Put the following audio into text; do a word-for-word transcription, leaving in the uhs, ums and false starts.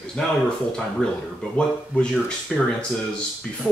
Now you're a full-time realtor, but what was your experiences before?